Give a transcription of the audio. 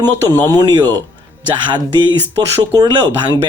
মতো নমনীয়, যা হাত দিয়ে স্পর্শ করলেও ভাঙবে।